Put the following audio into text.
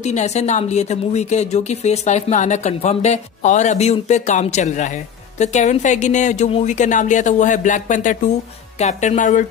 तीन ऐसे नाम लिए थे मूवी के जो कि फेज 5 में आना कंफर्म्ड है और अभी उन पे काम चल रहा है। तो केविन फैगी ने जो मूवी का नाम लिया था वो है black panther 2, captain Marvel.